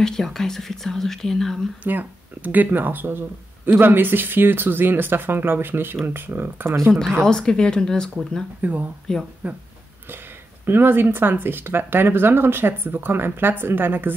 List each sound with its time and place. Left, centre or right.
0.0 s speech: centre
1.8 s speech: right
7.2 s speech: centre
8.5 s speech: right
9.1 s speech: centre
10.6 s speech: right